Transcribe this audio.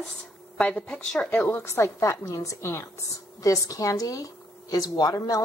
By the picture, it looks like that means ants. This candy is watermelon.